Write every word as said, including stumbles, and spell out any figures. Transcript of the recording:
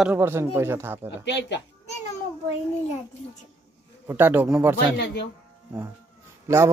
गर्नुपर्छ नि पैसा थापेर। त्यही त। म बहिनीलाई दिन्छु। खुट्टा ढोक्नुपर्छ नि। ल अब।